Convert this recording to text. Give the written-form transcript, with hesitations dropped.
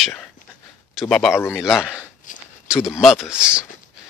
To Baba Orunmila, to the mothers.